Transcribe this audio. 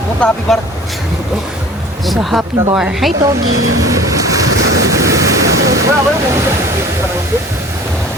Puta, happy bar. Sa Happy Bar. Hi, doggy! Wala.